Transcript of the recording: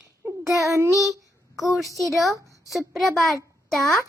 ಧ್ವನಿ ಕೂಡ್ಸಿರೋ ಸುಪ್ರಭಾತ.